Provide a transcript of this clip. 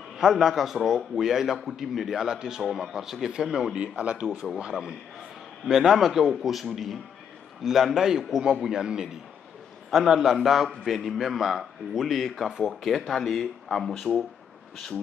Hali n'a ka sɔrɔ o y'a la coutume ne di, Ala tɛ sɔn o ma, parce que fɛn mɛn o di, Ala tɛ o fɛ, o haramu ni. Mais n'a ma kɛ o ko su di, landa ye ko mabonyani ne di. An na landa bɛnni mɛn ma, wo le ye k'a fɔ kɛ ta le a muso su.